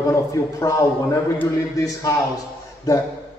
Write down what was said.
You're gonna feel proud whenever you leave this house that